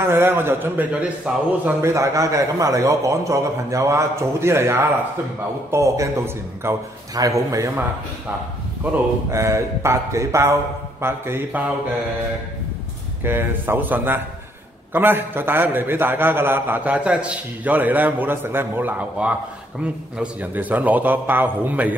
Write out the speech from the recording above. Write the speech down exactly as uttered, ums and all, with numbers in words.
去咧，我就準備咗啲手信俾大家嘅。咁啊嚟我講座嘅朋友啊，早啲嚟啊！嗱，都唔係好多，驚到時唔夠，太好味啊嘛。嗱，嗰度誒百幾包、百幾包嘅嘅手信啦。咁咧就帶入嚟俾大家噶啦。嗱，就係真係遲咗嚟咧，冇得食咧，唔好鬧我啊。咁有時人哋想攞多一包好味。